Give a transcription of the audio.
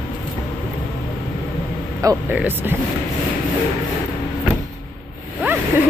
Oh, there it is.